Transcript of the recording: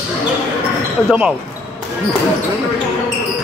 Ito mau.